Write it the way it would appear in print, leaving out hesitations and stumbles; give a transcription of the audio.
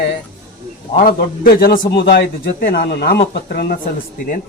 ಬಹಳ ದೊಡ್ಡ ಜನಸಮುದಾಯದ ಜೊತೆ ನಾನು ನಾಮಪತ್ರನ ಸಲ್ಲಿಸ್ತೀನಿ ಅಂತ.